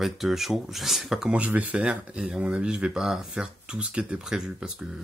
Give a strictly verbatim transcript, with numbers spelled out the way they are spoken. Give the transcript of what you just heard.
Va être chaud, je sais pas comment je vais faire, et à mon avis je vais pas faire tout ce qui était prévu parce que.